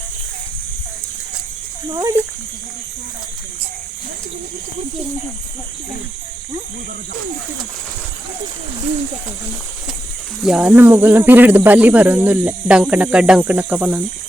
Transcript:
ನೋಡಿ. ಯಾನ ಮೊಗಲ್ನ ಪಿರಡ್ದು ಬಲ್ಲಿ ಬರೊಂದುಲ್ಲ, ಡಂಕಣಕ ಡಂಕಣಕ ಪನೊಂದು.